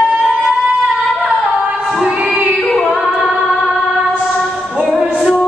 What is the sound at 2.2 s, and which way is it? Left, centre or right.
Music, right.